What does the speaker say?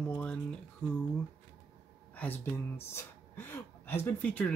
One who has been featured.